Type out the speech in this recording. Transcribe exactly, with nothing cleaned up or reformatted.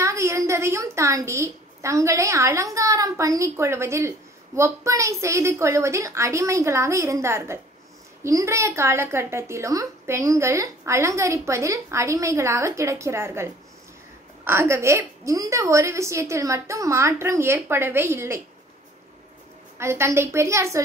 இருந்ததையும் தாண்டி தங்களை அலங்காரம் பண்ணிக் கொள்வதில், ஒப்பனை செய்து கொள்வதில் அடிமைகளாக இருந்தார்கள். இன்றைய காலகட்டத்திலும் பெண்கள் அலங்கரிப்பதில் அடிமைகளாக கிடக்கிறார்கள். ஆகவே இந்த ஒரு விஷயத்தில் மட்டும் மாற்றம் ஏற்படவே இல்லை. அது தந்தை பெரியார் சொல்.